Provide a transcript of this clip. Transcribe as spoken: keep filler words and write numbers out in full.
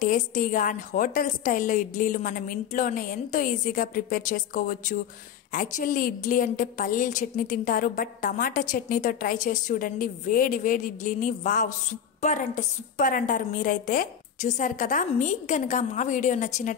టేస్టీగా and hotel స్టైల్లో ఇడ్లీలు మనం ఇంట్లోనే ఎంతో ఈజీగా ప్రిపేర్ చేసుకోవచ్చు. యాక్చువల్లీ ఇడ్లీ అంటే పల్లీల చట్నీ తింటారు, బట్ టమాటా చట్నీతో ట్రై చేసి చూడండి. వేడి వేడి ఇడ్లీని వావ్ సూపర్ అంటే సూపర్ అంటారు మీరైతే. చూసారు కదా, మీకు గనక మా వీడియో నచ్చినట్టు.